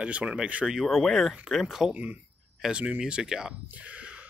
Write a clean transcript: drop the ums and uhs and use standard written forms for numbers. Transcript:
I just wanted to make sure you are aware Graham Colton has new music out.